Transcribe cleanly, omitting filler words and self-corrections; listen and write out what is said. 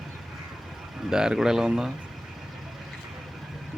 దారి కూడా ఎలా ఉందో.